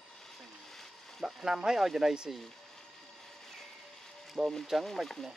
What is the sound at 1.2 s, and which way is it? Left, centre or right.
Speech, centre.